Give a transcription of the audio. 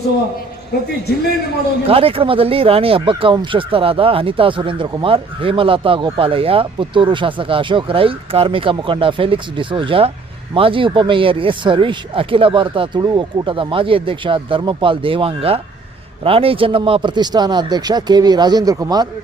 ಪ್ರತಿ ಜಿಲ್ಲೆಯಲ್ಲಿ ಮಾಡುವ ಕಾರ್ಯಕ್ರಮದಲ್ಲಿ ರಾಣಿ ಅಬ್ಬಕ್ಕ ವಂಶಸ್ಥರಾದ ಅನಿತಾ ಸುರೇಂದ್ರ ಕುಮಾರ್, ಹೇಮಲತಾ ಗೋಪಾಲಯ್ಯ, ಪುತ್ತೂರು ಶಾಸಕ ಅಶೋಕ್ ರೈ, ಕಾರ್ಮಿಕ ಮುಖಂಡ ಫೆಲಿಕ್ಸ್ ಡಿಸೋಜಾ, ಮಾಜಿ ಉಪಮೇಯರ್ ಎಸ್ ಹರೀಶ್, ಅಖಿಲ ಭಾರತ ತುಳು ಒಕ್ಕೂಟದ ಮಾಜಿ ಅಧ್ಯಕ್ಷ ಧರ್ಮಪಾಲ್ ದೇವಾಂಗ, ರಾಣಿ ಚೆನ್ನಮ್ಮ ಪ್ರತಿಷ್ಠಾನ ಅಧ್ಯಕ್ಷ ಕೆವಿ ರಾಜೇಂದ್ರ ಕುಮಾರ್.